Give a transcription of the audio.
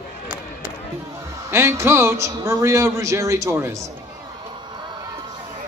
And coach Maria Ruggieri Torres.